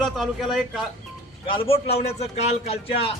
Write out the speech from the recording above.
तालुक्याला एक गालबोट लावण्याचं कालच्या.